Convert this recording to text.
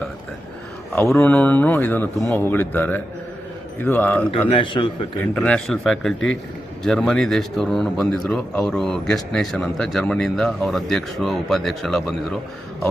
ಆಗುತ್ತೆ. ಅವರೂ ಇದನ್ನು ತುಂಬ ಹೊಗಳಿದ್ದಾರೆ. ಇದು international faculty. International faculty Germany ದೇಶದವರು ಬಂದಿದ್ದರು. ಅವರು ಗೆಸ್ಟ್ ನೇಷನ್ ಅಂತ ಜರ್ಮನಿಯಿಂದ ಅವರ ಅಧ್ಯಕ್ಷರು, ಉಪಾಧ್ಯಕ್ಷರೆಲ್ಲ ಬಂದಿದ್ದರು.